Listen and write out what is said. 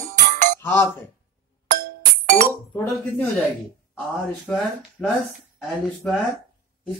Half है, तो total कितनी हो जाएगी? R square plus L square.